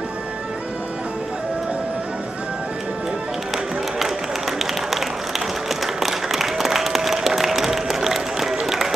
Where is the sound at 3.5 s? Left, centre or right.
Centre.